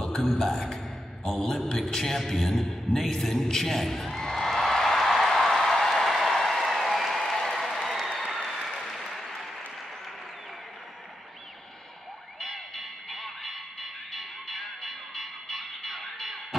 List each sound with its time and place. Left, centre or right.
0.2 s a man's voice: centre
3.4 s a sound: centre
7.5 s applause: centre
8.3 s applause: centre
8.6 s applause: centre
12.4 s music: centre